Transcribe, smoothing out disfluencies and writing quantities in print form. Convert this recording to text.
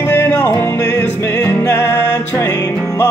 On this midnight train.